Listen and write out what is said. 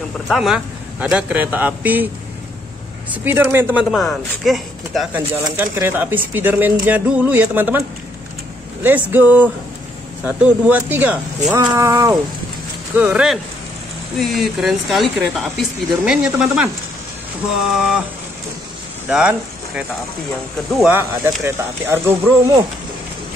Yang pertama ada kereta api Spiderman teman-teman. Oke, kita akan jalankan kereta api Spiderman-nya dulu ya teman-teman. Let's go. 1, 2, 3. Wow, keren. Wih, keren sekali kereta api Spiderman-nya teman-teman. Wah. Dan kereta api yang kedua ada kereta api Argo Bromo.